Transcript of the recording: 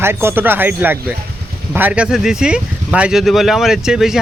ভাইয়ের কতটা হাইট লাগবে ভাইয়ের কাছে দিছি, ভাই যদি বলে আমার এর চেয়ে বেশি।